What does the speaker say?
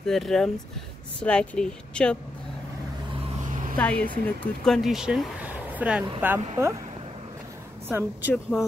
The rims slightly chipped, tires in a good condition, front bumper, some chip marks.